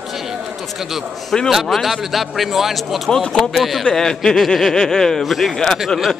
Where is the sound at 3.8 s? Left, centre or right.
Centre.